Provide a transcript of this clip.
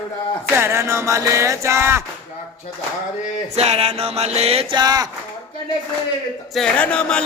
శరణు మల్లేశ. రుద్రాక్షధారే. శరణు మల్లేశ. మార్కండ సేవిత. శరణు.